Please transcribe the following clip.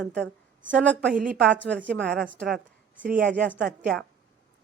नंतर सलग पहिली 5 वर्षे महाराष्ट्रात स्त्रिया जास्त.